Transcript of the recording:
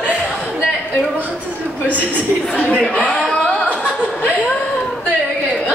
네, 여러분 하트 좀 보여주시겠어요? 네. 네, 여기.